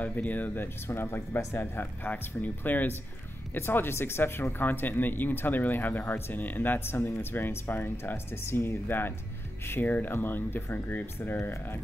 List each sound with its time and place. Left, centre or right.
0.0 s speech: left
0.8 s speech: left